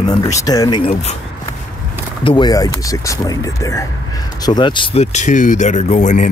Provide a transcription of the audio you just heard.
An understanding of the way I just explained it there. So that's the two that are going in.